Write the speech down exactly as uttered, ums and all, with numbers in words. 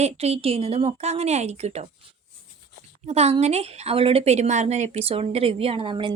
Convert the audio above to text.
Treat ചെയ്യുന്നതും ഒക്കെ അങ്ങനെ ആയിരിക്കും കേട്ടോ. അപ്പോൾ അങ്ങനെ അവളോട് പെരുമാറുന്ന ഒരു എപ്പിസോഡിന്റെ റിവ്യൂ ആണ് നമ്മൾ.